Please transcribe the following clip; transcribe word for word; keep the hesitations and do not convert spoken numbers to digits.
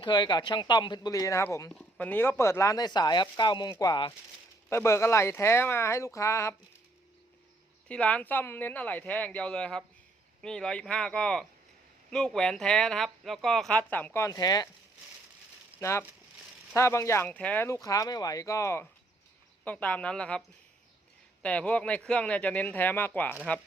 เคยกับช่างต้อมเพชรบุรีนะครับผม วันนี้ก็เปิดร้านได้สายครับเก้าโมงกว่า ไปเบิกอะไหล่แท้มาให้ลูกค้าครับ ที่ร้านซ่อมเน้นอะไหล่แท้อย่างเดียวเลยครับ นี่ร้อยยี่ห้าก็ลูกแหวนแท้นะครับ แล้วก็คลัตช์สามก้อนแท้นะครับ ถ้าบางอย่างแท้ลูกค้าไม่ไหวก็ต้องตามนั้นแหละครับ แต่พวกในเครื่องเนี่ยจะเน้นแท้มากกว่านะครับ